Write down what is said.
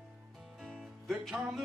There come.